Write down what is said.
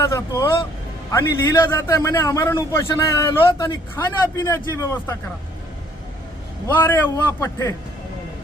जातो आणि लिहिलं जात आहे म्हणे आमरण उपोषणाला आलो आणि खाण्यापिण्याची व्यवस्था करा. वा रे वा पठ्ठे.